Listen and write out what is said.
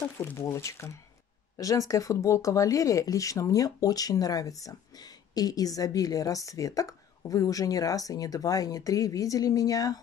Футболочка. Женская футболка Валерия лично мне очень нравится. И из обилия расцветок вы уже не раз, и не два, и не три видели меня.